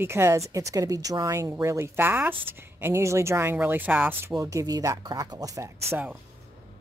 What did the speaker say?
because it's going to be drying really fast, and usually drying really fast will give you that crackle effect. So.